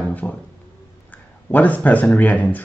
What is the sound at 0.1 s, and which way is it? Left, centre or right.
Speech, centre.